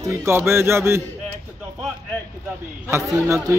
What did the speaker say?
তুই কবে যাবি? এক দফা এক দাবি। হাসিনা তুই।